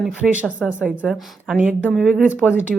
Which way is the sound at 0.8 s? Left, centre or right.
Centre.